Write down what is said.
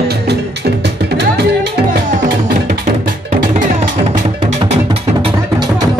Daddy Lumba.